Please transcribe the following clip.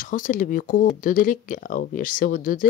الأشخاص اللي بيقوموا بال doodling أو بيرسموا ال doodle.